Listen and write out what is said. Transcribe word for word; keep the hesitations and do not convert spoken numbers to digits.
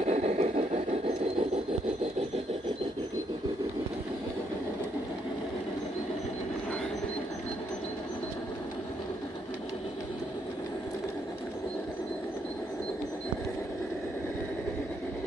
(no speech)